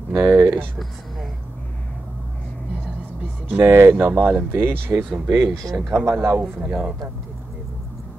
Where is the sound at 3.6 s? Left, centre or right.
Right.